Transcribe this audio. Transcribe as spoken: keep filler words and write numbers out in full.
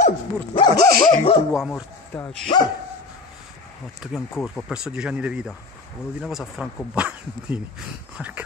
Mortacci tua, mortacci. Ho fatto pian colpo, ho perso dieci anni di vita. Volevo dire una cosa a Franco Baldini. Porca.